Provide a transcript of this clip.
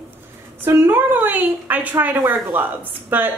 So normally I try to wear gloves, but